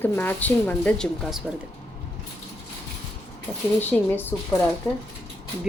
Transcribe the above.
Matching வந்து ஜும்காஸ் வருது. ஃபினிஷிங்குமே சூப்பராக இருக்குது.